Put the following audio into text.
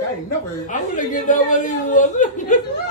I ain't never heard. I'm gonna get that what he was.